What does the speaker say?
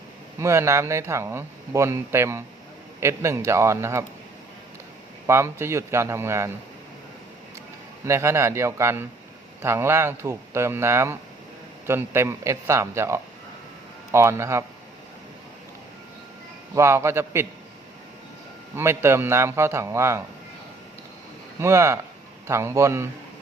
เมื่อน้ำในถังบนเต็ม S1 จะ on นะครับ ปั๊มจะหยุดการทำงาน ในขณะเดียวกันถังล่างถูกเติมน้ำจนเต็ม S3 จะ on นะครับ วาล์วก็จะปิด ไม่เติมน้ำเข้าถังล่าง เมื่อถังบน